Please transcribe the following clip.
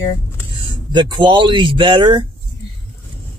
The quality's better.